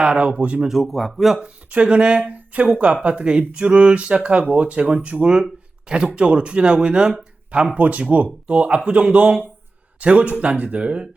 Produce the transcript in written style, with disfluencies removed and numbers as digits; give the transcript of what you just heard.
라고 보시면 좋을 것 같고요. 최근에 최고가 아파트가 입주를 시작하고 재건축을 계속적으로 추진하고 있는 반포지구, 또 압구정동 재건축 단지들,